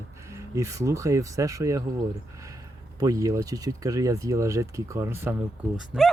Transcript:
І слухає все, що я говорю. Поїла чуть-чуть, каже, я з'їла жидкий корм, саме вкусне.